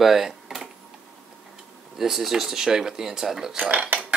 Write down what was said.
But this is just to show you what the inside looks like.